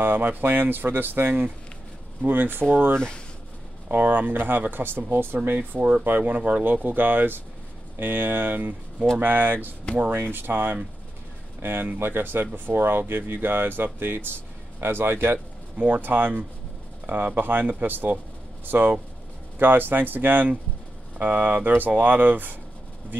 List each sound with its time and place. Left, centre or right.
0.0 s speech: right
15.8 s speech: right